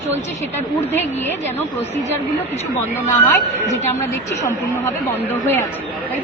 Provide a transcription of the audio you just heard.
চলছে সেটার ঊর্ধ্বে গিয়ে যেন প্রসিজারগুলো কিছু বন্ধ না হয়, যেটা আমরা দেখছি সম্পূর্ণভাবে বন্ধ হয়ে আছে। তাই।